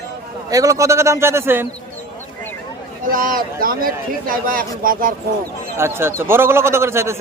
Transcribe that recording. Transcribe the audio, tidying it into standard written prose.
এগুলো কত করে দাম চাইতেছেন? দামের ঠিক নাই ভাই, এখন বাজার কম। আচ্ছা আচ্ছা, বড়গুলো কত করে চাইতেছেন?